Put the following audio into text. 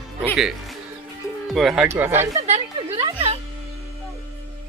Okay, high high.